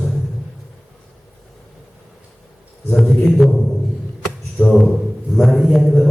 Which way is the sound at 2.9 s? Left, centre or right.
Centre.